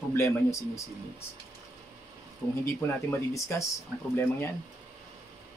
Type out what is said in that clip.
Problema nyo sa inyong siblings. Kung hindi po natin madidiscuss ang problemang yan,